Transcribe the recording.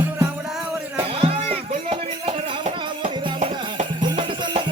రాముడా ఓరి రాముడా. గొల్లల విల్లల రాముడా ఓరి రాముడా. గుల్లల సల్ల.